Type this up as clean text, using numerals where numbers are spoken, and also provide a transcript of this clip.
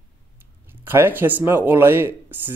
Kaya kesme olayı.